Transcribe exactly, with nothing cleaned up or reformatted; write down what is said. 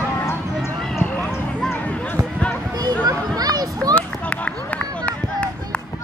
Nee, maar voor mij is toch?